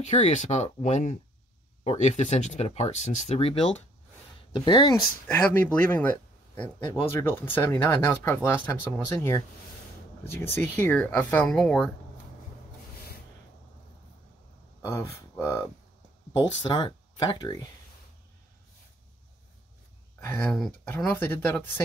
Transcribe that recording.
Curious about when or if this engine's been apart since the rebuild. The bearings have me believing that it was rebuilt in 79. That was probably the last time someone was in here. As you can see here, I found more of bolts that aren't factory. And I don't know if they did that at the same